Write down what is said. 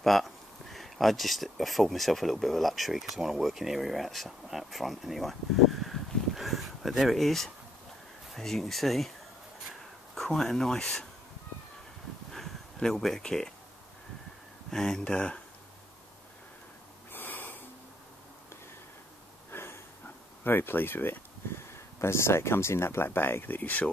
But I just afford myself a little bit of a luxury because I want a working area out front anyway. But there it is, as you can see, quite a nice little bit of kit, and very pleased with it. But as I say, it comes in that black bag that you saw.